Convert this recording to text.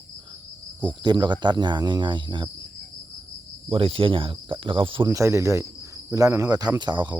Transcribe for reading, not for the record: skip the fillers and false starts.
ปลูกเต็มแล้วก็ตัดหญ้าง่ายๆ นะครับ บ่ได้เสียหญ้า แล้วก็ฝุ่นใส่เรื่อยๆ เวลานั้นเฮาก็ทำสาวเขา